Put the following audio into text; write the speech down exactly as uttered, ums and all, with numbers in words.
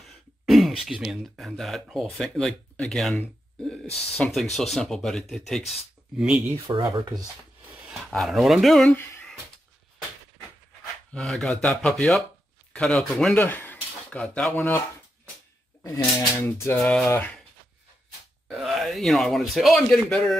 Excuse me, and, and that whole thing, like, again, something so simple, but it, it takes me forever 'cause I don't know what I'm doing. I got that puppy up, cut out the window, got that one up, and, uh, uh, you know, I wanted to say, oh, I'm getting better.